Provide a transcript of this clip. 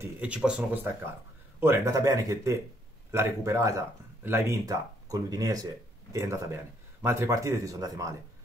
E ci possono costare caro. Ora è andata bene che te l'hai recuperata, l'hai vinta con l'Udinese e è andata bene, ma altre partite ti sono andate male.